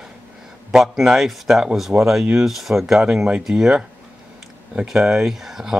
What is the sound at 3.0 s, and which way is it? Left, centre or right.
Speech, centre.